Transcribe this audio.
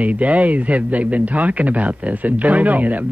Days have they been talking about this and building it up?